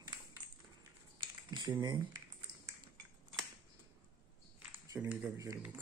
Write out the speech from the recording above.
Di sini juga bisa dibuka.